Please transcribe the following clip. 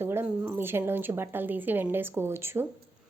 కూడా మిషన్లోంచి బట్టలు తీసి ఎండేసుకోవచ్చు.